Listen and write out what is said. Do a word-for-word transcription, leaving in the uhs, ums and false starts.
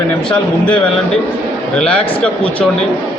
నిమిషాలు ముందే వెళ్ళండి, రిలాక్స్గా కూర్చోండి.